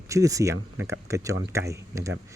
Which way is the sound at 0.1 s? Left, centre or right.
Centre.